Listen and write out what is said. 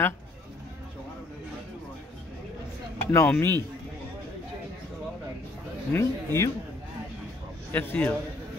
No, me. Me? You? Yes, you.